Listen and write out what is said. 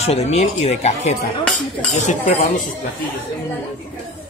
De miel y de cajeta. Yo estoy preparando sus platillos.